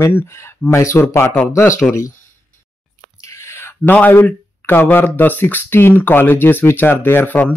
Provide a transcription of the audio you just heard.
In Mysore part of the story. Now I will cover the 16 colleges which are there from